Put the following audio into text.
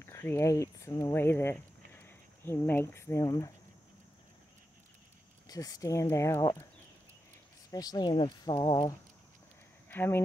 Creates and the way that he makes them to stand out, especially in the fall. How many